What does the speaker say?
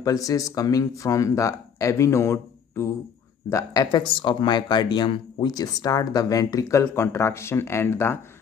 Impulses coming from the AV node to the apex of myocardium, which start the ventricle contraction and the